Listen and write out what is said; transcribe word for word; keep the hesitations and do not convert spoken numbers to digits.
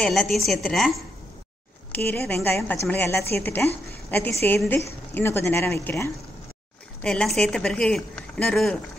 எல்லாத்தையும் சேர்த்துறேன். கீரை, வெங்காயம், பச்சை மிளகாய் எல்லாம் சேர்த்துட்டேன். எல்லாத்தையும் சேர்ந்து இன்னும் கொஞ்சம் நேரம் வைக்கிறேன். எல்லாம் சேர்த்த பிறகு இன்னொரு.